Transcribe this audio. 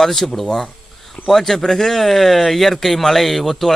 புதைச்சி போடுவோம். போச்ச பிறகு இயற்கை மழை ஒத்து.